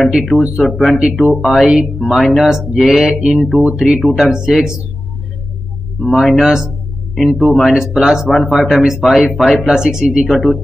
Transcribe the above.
22. So 22i minus j into 3 2 times 6 minus into minus plus 1, 5 times 5, 5 plus 6 is equal to